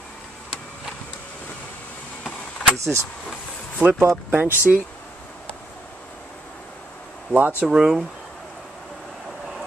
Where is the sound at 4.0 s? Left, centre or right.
Right.